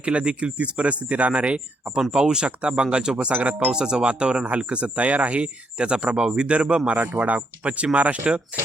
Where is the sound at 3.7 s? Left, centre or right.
Centre.